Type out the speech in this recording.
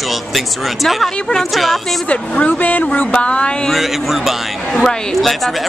Things to ruin. Now, how do you pronounce her last name? Is it Rubin? Rubine? Rubine. Right. Lance Rubin.